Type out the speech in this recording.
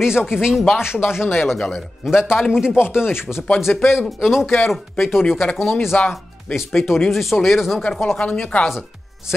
É o que vem embaixo da janela, galera. Um detalhe muito importante, você pode dizer, Pedro, eu não quero peitoril, eu quero economizar. Esses peitorils e soleiras não quero colocar na minha casa.